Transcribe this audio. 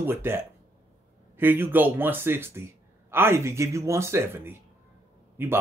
With that. Here you go, 160. I even give you 170. You about